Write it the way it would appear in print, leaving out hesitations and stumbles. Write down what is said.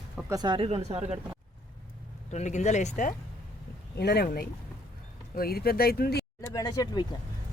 ఒక్కసారి రెండుసార్లు కడుతున్నా. రెండు గింజలు వేస్తే ఇండనే ఉన్నాయి. ఇది పెద్ద అవుతుంది. ఇలా బెండ చెట్లు పెట్టినా.